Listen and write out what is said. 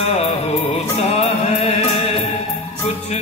होता है कुछ।